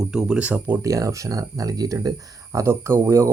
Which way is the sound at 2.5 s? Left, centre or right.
Right.